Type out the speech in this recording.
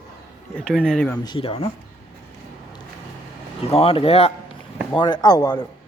ဒီအတွင်းထဲတွေမှာမရှိတော့နော်ဒီကောင်ကတကယ်ကမော်ဒယ်အောက်သွားလို့။